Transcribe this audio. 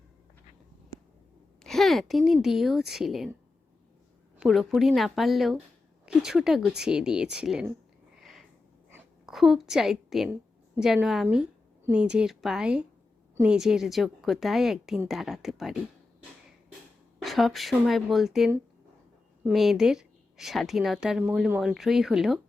হ্যাঁ, তিনি দিয়েও ছিলেন, পুরোপুরি না পারলেও কিছুটা গুছিয়ে দিয়েছিলেন। খুব চাইতেন যেন আমি নিজের পায়ে নিজের যোগ্যতায় একদিন দাঁড়াতে পারি। সব সময় বলতেন, মেয়েদের স্বাধীনতার মূল মন্ত্রই হলো।